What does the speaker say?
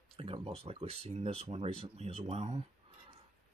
I think I've most likely seen this one recently as well.